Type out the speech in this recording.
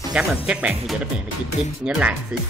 Cảm ơn các bạn theo dõi này và chi tiết, nhớ like,